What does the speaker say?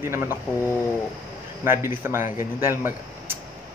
Hindi naman ako nabili sa mga ganyan dahil.